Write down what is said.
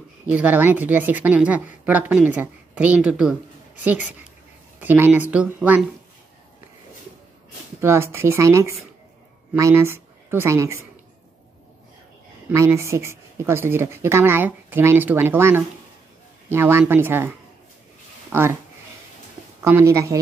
Use गर भने 3 2 6 पनि हुन्छ, प्रोडक्ट पनि मिल्छ। 3 into 2 6, 3 minus 2 1 plus 3 sine x minus 2 sine x minus 6 equals to 0। यो कहाँबाट आयो? 3 माइनस 2 भनेको 1 हो, यहाँ 1 पनि छ। अर कमन लिँदाखेरि।